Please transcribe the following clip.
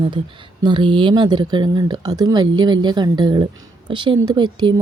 നിറയെ മധുരക്കിഴങ്ങുണ്ട്, അതും വലിയ വലിയ കണ്ടകൾ. പക്ഷെ എന്ത് പറ്റി?